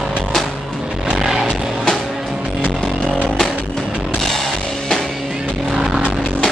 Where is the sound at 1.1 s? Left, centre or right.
Centre.